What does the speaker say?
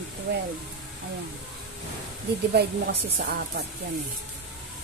12. Ayan. Di-divide mo kasi sa apat yan eh.